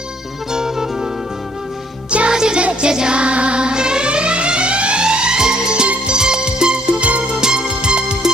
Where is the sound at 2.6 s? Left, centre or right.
Right.